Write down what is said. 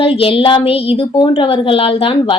எல்லாமே இது போன்றவர்களால் தான்.